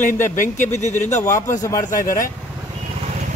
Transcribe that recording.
ಹಿಂದೆ ಬೆಂಕಿ ಬಿದ್ದಿದ್ರಿಂದ ವಾಪಸ್ ಮಾಡ್ತಾ ಇದ್ದಾರೆ.